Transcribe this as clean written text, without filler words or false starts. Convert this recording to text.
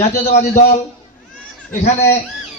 জাতীয়তাবাদী দল এখানে।